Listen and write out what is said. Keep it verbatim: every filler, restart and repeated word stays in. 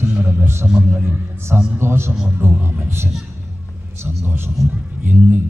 നിങ്ങളുടെ വിഷമങ്ങളിൽ സന്തോഷം കൊണ്ടു ആ മനുഷ്യൻ സന്തോഷം കൊണ്ടു. ഇന്ന്.